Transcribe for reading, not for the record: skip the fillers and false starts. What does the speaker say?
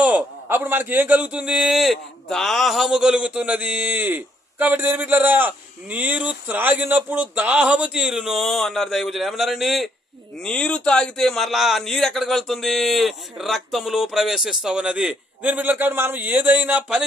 అప్పుడు మనకి ఏం కలుగుతుంది? దాహము కలుగుతున్నది. కాబట్టి దేని బిడ్డలారా, నీరు త్రాగినప్పుడు దాహము తీరును అన్నారు దైవజనులు. ఏమన్నారండి? నీరు తాగితే మరలా ఆ నీరు ఎక్కడికి వెళ్తుంది? రక్తములో ప్రవేశిస్తా ఉన్నది. దేని బిడ్డలారా, కాబట్టి మనం ఏదైనా పని